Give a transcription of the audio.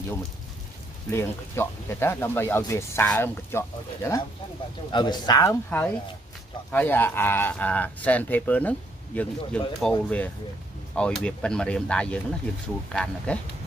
យកមកលាងកញ្ចក់ទៅដើម្បីឲ្យវាសើមកញ្ចក់អញ្ចឹងណាឲ្យវាសើមហើយអា sand paper ហ្នឹងយើង fold វាឲ្យវាប៉ិនម្រាមដៃយើងណាយើងស្រួលកាន់ OK។